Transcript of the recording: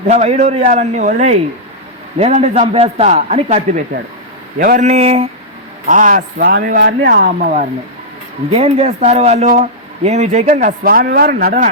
వైడూర్యాలన్నీ వదిలేయి, లేదంటే చంపేస్తా అని కత్తి పెట్టాడు. ఎవరిని? ఆ స్వామివారిని, ఆ అమ్మవారిని. ఇంకేం చేస్తారు వాళ్ళు? ఏమి చేయక ఇంకా స్వామివారు నటన.